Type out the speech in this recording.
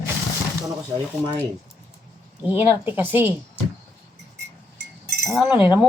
Ano kasi ayaw kumain? Iinarte kasi. Ang ano nila mo.